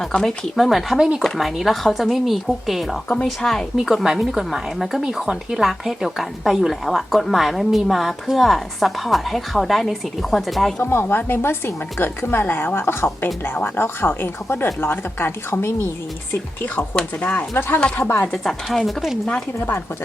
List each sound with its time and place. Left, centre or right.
0.2 s a woman's voice: centre
10.8 s speech: left
16.7 s speech: centre
18.4 s a woman's voice: centre